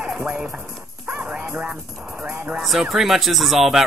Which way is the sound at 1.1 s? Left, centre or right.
Centre.